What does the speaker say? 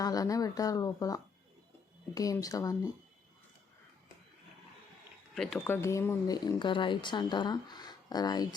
చాలానే పెట్టారు లోపల గేమ్స్ అవన్నీ. ప్రతి ఒక్క గేమ్ ఉంది. ఇంకా రైడ్స్ అంటారా, రైడ్స్.